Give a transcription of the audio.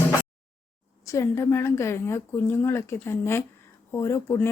ചെണ്ടമേളം കഴിഞ്ഞ് കുഞ്ഞുങ്ങളൊക്കെ തന്നെ ഓരോ പുണ്യ.